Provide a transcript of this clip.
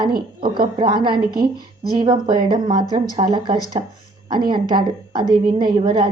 కానీ ఒక ప్రాణానికి జీవం పోయడం మాత్రం చాలా కష్టం అని అంటాడు. అది విన్న యువరాజు.